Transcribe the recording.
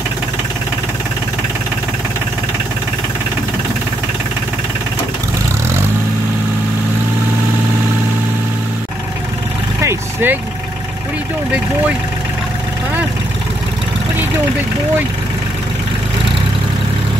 Hey, Snig, what are you doing, big boy? Huh? What are you doing, big boy?